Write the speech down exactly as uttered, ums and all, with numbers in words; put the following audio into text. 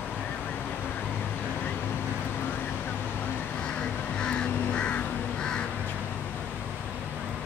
(no speech)